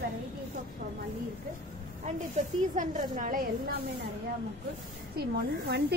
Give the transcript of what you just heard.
Varieties of மல்லி இருக்குது. And இப்போ சீசன்றதுனால எல்லாமே நிறையா மொக்கு. C, one.